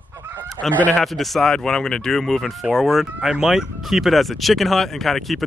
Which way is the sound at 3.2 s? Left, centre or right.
Centre.